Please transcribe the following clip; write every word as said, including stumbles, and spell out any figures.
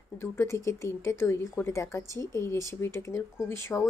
দুটো থেকে তিনটে তৈরি করে দেখাচ্ছি। এই রেসিপিটা কিন্তু খুবই সহজ।